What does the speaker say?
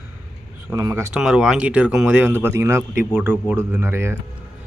So நம்ம customer வாங்கிட்டு இருக்கும் போதே வந்து பார்த்திங்கன்னா குட்டி போடுது நிறைய.